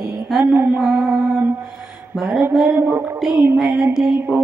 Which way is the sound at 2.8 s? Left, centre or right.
Right.